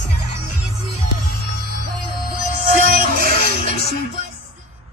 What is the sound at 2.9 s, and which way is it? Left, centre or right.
Music, right.